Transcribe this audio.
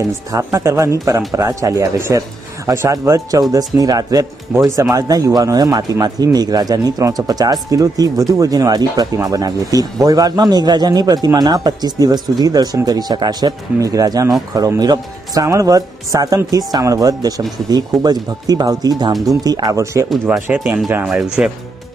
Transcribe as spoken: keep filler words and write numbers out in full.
તેની સ્થાપના કરવાની પરંપરા ચાલી આવે છે. અષાઢ વદ ચૌદસની રાત્રે ભોઈ સમાજના યુવાનોએ માટીમાંથી મેઘરાજાની ત્રણસો પચાસ કિલોથી વધુ વજનવાળી પ્રતિમા બનાવી હતી. ભોયવાડમાં મેઘરાજાની પ્રતિમાના પચીસ દિવસ સુધી દર્શન કરી શકાશે. મેઘરાજાનો ખડો મેળો શ્રાવણ વદ સાતમથી શ્રાવણ વદ દશમ સુધી ખૂબ જ ભક્તિભાવથી ધામધૂમથી આ વર્ષે ઉજવાશે તેમ જણાવાયું છે.